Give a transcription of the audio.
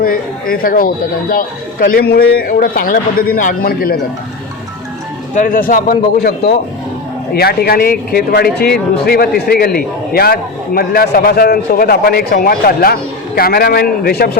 हे सगळं होतं. त्यांच्या कलेमुळे एवढं चांगल्या पद्धतीने आगमन केलं जातं. तर जसं आपण बघू शकतो, या ठिकाणी खेतवाडीची दुसरी व तिसरी गल्ली यामधल्या सभासदांसोबत आपण एक संवाद साधला. कॅमेरामॅन रिषभ.